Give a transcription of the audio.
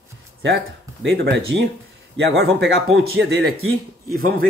Certo? Bem dobradinho. E agora vamos pegar a pontinha dele aqui e vamos ver.